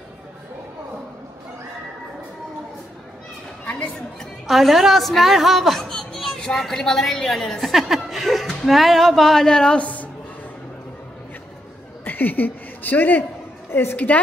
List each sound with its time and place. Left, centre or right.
4.5 s a woman's voice: centre
12.0 s a sound: left
13.7 s a woman's voice: left
13.9 s a woman's voice: left